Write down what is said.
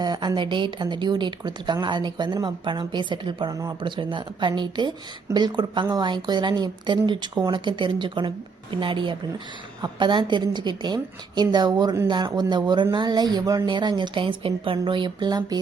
அந்த டேட், அந்த due date கொடுத்துருக்காங்க, அன்றைக்கி வந்து நம்ம பணம் போய் செட்டில் பண்ணணும் அப்படின்னு சொல்லியிருந்தாங்க. பண்ணிவிட்டு பில் கொடுப்பாங்க, வாங்கிக்கோ, இதெல்லாம் நீ தெரிஞ்சு வச்சுக்கோ, உனக்கும் தெரிஞ்சுக்கணும் பின்னாடி அப்படின்னு. அப்போ தான் தெரிஞ்சுக்கிட்டேன், இந்த ஒரு நாளில் எவ்வளோ நேரம் அங்கே டைம் ஸ்பெண்ட் பண்ணுறோம், எப்படிலாம்.